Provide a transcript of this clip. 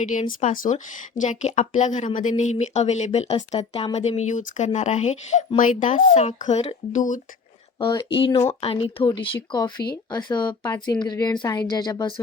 इन्ग्रेडियंट्सपासून, ज्या की आपल्या घरामध्ये नेहमी अवेलेबल असतात. त्यामध्ये मी यूज करणार आहे मैदा, साखर, दूध, इनो आणि थोडीशी कॉफी. असं 5 इन्ग्रेडियंट्स आहेत ज्याच्यापासून.